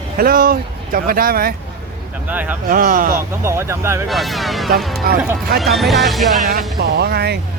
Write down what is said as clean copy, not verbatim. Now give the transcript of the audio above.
ฮัลโหลจำกันได้ไหม จำได้ครับ อ่า ต้องบอกว่าจำได้ไว้ก่อน จำอ้าวถ้าจำไม่ได้คืออะไรนะป๋อไง